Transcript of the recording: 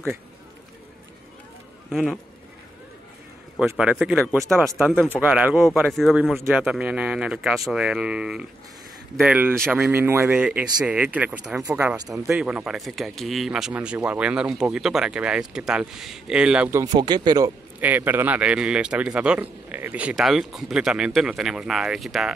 ¿Qué? No, no. Pues parece que le cuesta bastante enfocar. Algo parecido vimos ya también en el caso del Xiaomi Mi 9 SE, que le costaba enfocar bastante. Y bueno, parece que aquí más o menos igual. Voy a andar un poquito para que veáis qué tal el autoenfoque, pero perdonad, el estabilizador digital completamente, no tenemos nada digital.